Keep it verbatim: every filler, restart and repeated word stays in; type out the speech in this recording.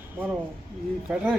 మనం ఈ ఫెడరేషన్.